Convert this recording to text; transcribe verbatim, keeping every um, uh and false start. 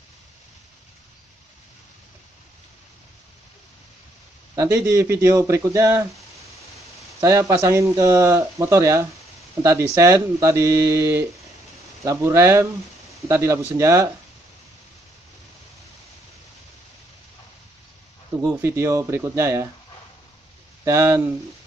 Nanti di video berikutnya saya pasangin ke motor ya, entah di sen, entah di lampu rem, entah di lampu senja. Tunggu video berikutnya ya. Dan